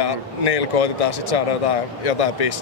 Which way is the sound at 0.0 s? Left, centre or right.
Left.